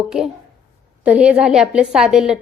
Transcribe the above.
Okay, तर हे झाले आपले साधे.